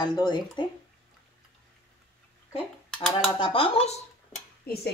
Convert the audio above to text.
Caldo de este. Okay. Ahora la tapamos y se